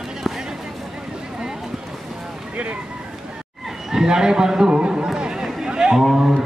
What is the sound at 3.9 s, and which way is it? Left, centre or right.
A man's voice, centre.